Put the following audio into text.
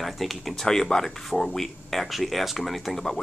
I think he can tell you about it before we actually ask him anything about what.